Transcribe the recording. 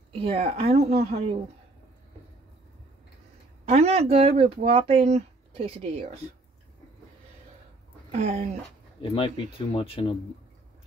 Yeah, I don't know how to... I'm not good with wrapping quesadillas. And it might be too much in a.